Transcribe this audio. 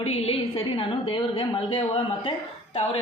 ನೋಡಿ, ಇಲ್ಲಿ ಈ ಸರಿ ನಾನು ದೇವ್ರಿಗೆ ಮಲ್ಲಿಗೆ ಹೂವು ಮತ್ತು ತಾವರೆ.